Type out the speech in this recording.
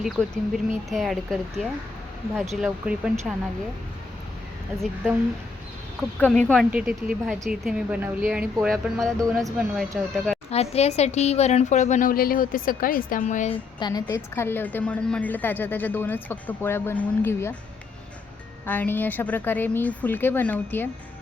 कोथिंबीर मी इथे ॲड करते आहे. भाजीला उकळी पण छान आली आहे. आज एकदम खूप कमी क्वांटिटीतली भाजी इथे मी बनवली आणि पोळ्या पण मला दोनच बनवायच्या होत्या, कारण आत्र्यासाठी वरणफळं बनवलेले होते सकाळीच, त्यामुळे त्याने तेच खाल्ले होते, म्हणून म्हटलं ताज्या ताज्या दोनच फक्त पोळ्या बनवून घेऊया. आणि अशा प्रकारे मी फुलके बनवते आहे.